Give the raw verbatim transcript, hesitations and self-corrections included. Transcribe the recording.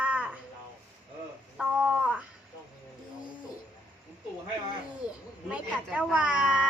ตอ อี ลุงตู่ให้มา อี ไม่ตัดตวา